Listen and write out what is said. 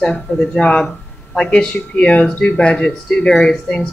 Stuff for the job, like issue POs, do budgets, do various things.